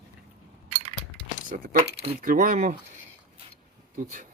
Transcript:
Все, тепер відкриваємо. Тут.